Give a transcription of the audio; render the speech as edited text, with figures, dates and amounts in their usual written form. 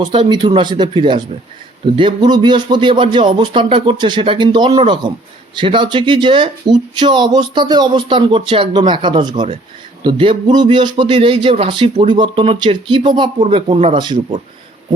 অবস্থায় মিথুন রাশিতে ফিরে আসবে। তো দেবগুরু বৃহস্পতি এবার যে অবস্থানটা করছে সেটা কিন্তু অন্যরকম। সেটা হচ্ছে কি যে উচ্চ অবস্থাতে অবস্থান করছে একদম একাদশ ঘরে। তো দেবগুরু বৃহস্পতির এই যে রাশি পরিবর্তন হচ্ছে, এর কী প্রভাব পড়বে কন্যা রাশির উপর?